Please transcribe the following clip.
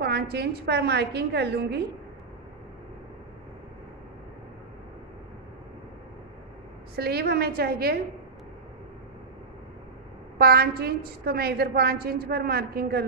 5 inch पर marking कर लूँगी। स्लीव हमें चाहिए 5 इंच, तो मैं इधर 5 इंच पर मार्किंग कर।